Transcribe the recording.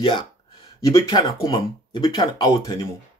A yɛbɛtwa n'akoma mu, yɛbɛtwa no aorta no mu.